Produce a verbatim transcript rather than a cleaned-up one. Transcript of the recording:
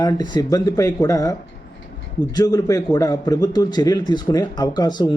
అలాంటి సిబ్బందిపై కూడా, ఉద్యోగులపై కూడా ప్రభుత్వం చర్యలు తీసుకునే అవకాశం.